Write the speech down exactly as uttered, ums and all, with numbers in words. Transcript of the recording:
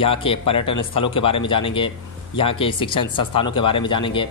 यहाँ के पर्यटन स्थलों के बारे में जानेंगे, यहाँ के शिक्षण संस्थानों के बारे में जानेंगे।